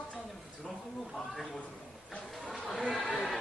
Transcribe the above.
사장님 그 드럼 솔로 되게 멋있었던 것 같아요.